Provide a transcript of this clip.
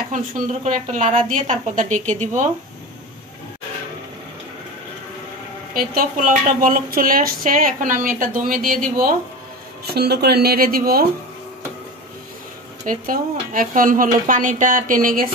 এখন সুন্দর করে একটা লাড়া দিয়ে তারপর ডেকে দিব। এই তো পোলাওটা বলক চলে আসছে। এখন আমি এটা দমে দিয়ে দিব, সুন্দর করে নেড়ে দিব। এই তো এখন হলো পানিটা টেনে গেছে।